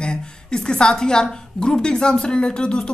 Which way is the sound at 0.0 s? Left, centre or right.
Centre.